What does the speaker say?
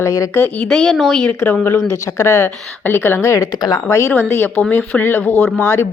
இருக்குது. இதய நோய் இருக்கிறவங்களும் இந்த சக்கரை வள்ளிக்கிழங்கை எடுத்துக்கலாம். வயிறு வந்து எப்போவுமே ஃபுல் ஒரு மாதிரி.